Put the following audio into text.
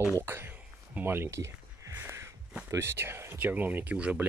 Лок маленький. То есть терновники уже, блядь.